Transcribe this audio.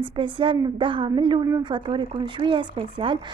Spécial نبداها من الأول من فطور يكون شوية spécial.